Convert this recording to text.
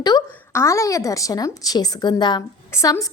ఆలయ దర్శనం చేసుకుందాం.